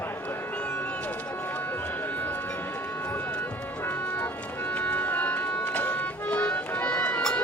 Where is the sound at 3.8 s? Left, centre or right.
Left.